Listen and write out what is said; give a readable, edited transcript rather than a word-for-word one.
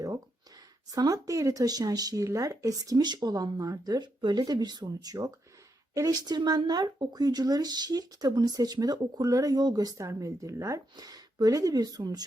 Yok. Sanat değeri taşıyan şiirler eskimiş olanlardır. Böyle de bir sonuç yok. Eleştirmenler okuyucuları şiir kitabını seçmede okurlara yol göstermelidirler. Böyle de bir sonuç.